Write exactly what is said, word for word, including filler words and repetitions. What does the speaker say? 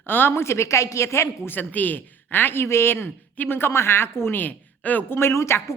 เออ มึงสิไปไกล่เกลี่ยแทนกูสันติฮะอีเวนที่มึงเข้ามาหากูนี่ เออ กูไม่รู้จักพวก